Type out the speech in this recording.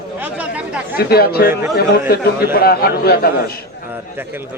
জিতে আছেন এই মুহূর্তে টুঙ্গিপাড়া হাডুডু একাদশ। আর ট্যাকেল।